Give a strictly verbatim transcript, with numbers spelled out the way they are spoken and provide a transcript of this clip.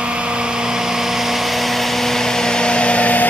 (no speech)